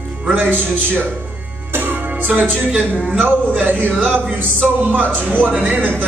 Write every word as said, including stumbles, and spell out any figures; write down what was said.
Relationship. So that you can know that he loves you so much more than anything.